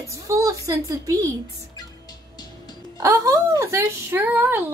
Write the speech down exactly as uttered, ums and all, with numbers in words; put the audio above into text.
It's full of scented beads. Oh, there sure are.